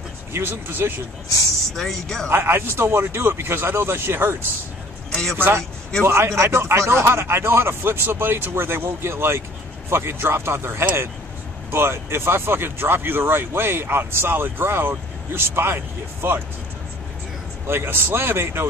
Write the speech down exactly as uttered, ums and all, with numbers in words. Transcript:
He was in position. There you go. I, I just don't want to do it because I know that shit hurts. 'Cause I, And you'll probably, you'll probably well, I, I know I know how to I know how to flip somebody to where they won't get like fucking dropped on their head. But if I fucking drop you the right way on solid ground, your spine you get fucked. Yeah. Like a slam ain't no